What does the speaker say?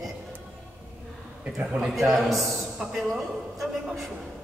E para coletar? Papelão também baixou.